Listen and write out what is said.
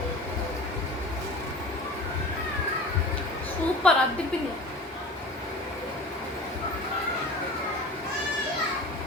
Super, అదిరిపోయింది.